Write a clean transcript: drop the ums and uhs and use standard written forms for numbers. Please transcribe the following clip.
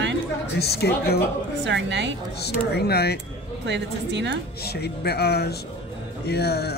A Scapegoat. Starring Knight. Starring Knight. Play the Tistina. Shade Barrage. Yeah.